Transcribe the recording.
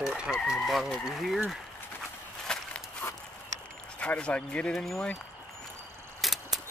Pull it tight from the bottom over here. As tight as I can get it anyway.